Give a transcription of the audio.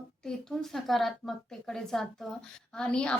तेथून सकारात्मकतेकडे जातं आणि.